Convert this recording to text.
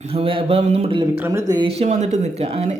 ഒന്നും മിണ്ടില്ല. വിക്രമിന് ദേഷ്യം വന്നിട്ട് നിൽക്കുക. അങ്ങനെ.